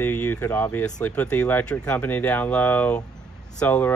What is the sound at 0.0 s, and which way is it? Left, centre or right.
Speech, centre.